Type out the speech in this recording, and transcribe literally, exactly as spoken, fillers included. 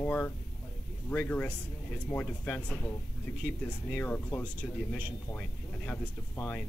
More rigorous, it's more defensible to keep this near or close to the emission point and have this defined.